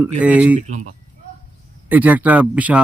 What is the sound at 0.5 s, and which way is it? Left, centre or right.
Speech, right.